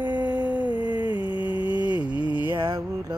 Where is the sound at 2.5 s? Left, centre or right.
Right.